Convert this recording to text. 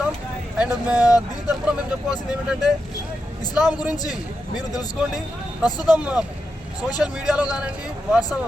And దీని తరపున మేము చెప్పుకోవాల్సింది ఏమిటంటే, ఇస్లాం గురించి మీరు తెలుసుకోండి. ప్రస్తుతం సోషల్ మీడియాలో కానివ్వండి, వాట్సాప్.